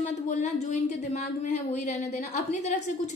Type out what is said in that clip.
मत बोलना, जो इनके दिमाग में है वही रहने देना, अपनी तरफ से कुछ।